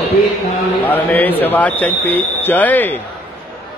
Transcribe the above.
បាទនេះសេវាចេញពីជ័យ។